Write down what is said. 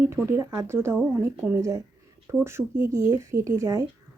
ঠোঁটের আর্দ্রতাও অনেক কমে যায়, ঠোঁট শুকিয়ে গিয়ে ফেটে যায়।